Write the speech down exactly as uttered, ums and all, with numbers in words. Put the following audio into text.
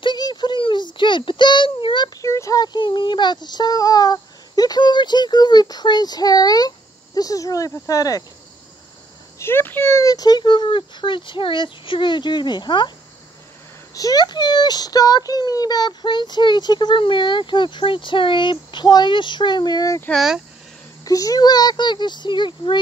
Figgy pudding was good, but then you're up here talking to me about the so, uh, you come over take over with Prince Harry? This is really pathetic. So you're up here to take over with Prince Harry. That's what you're gonna do to me, huh? So you're up here stalking me about Prince Harry, take over America with Prince Harry, plotting to destroy America. Because you act like this, you're